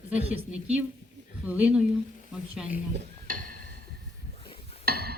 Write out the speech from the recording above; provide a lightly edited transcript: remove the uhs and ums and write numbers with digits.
Захисників хвилиною мовчання.